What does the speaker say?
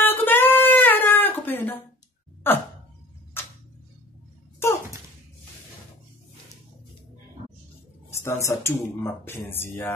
Nakupenda, kupenda. Ah. To. Stanza 2, mapenzi ya.